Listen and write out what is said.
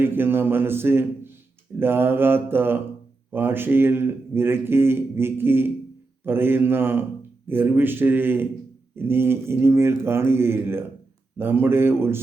മനസ്സിലാകാത്ത ഭാഷയിൽ വിലക്കി വിക്കി പറയുന്ന ഗർവിഷ്ഠരെ നീ ഇനിമേൽ കാണുകയില്ല. നമ്മുടെ.